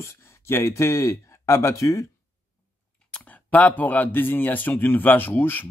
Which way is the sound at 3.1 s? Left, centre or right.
Centre.